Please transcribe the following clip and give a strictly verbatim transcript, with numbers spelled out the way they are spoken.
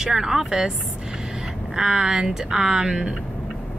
Share an office, and um,